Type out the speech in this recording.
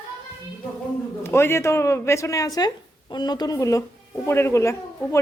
ওই যে তোর পেছনে আছে ওর নতুনগুলো, উপরেরগুলো। উপরে।